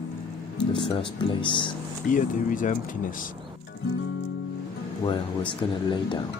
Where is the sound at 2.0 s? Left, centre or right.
Left.